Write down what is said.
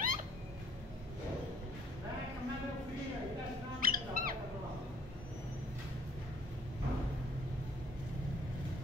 میں کمے تو فری ہوئی تے اچھنا، رابطہ کرنا۔